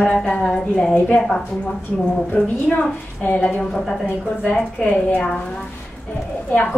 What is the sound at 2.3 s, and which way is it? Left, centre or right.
A woman's voice, left.